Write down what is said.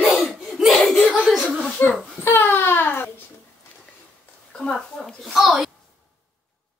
Nej, nej, det är så bra. Kom här på någonting. Ja.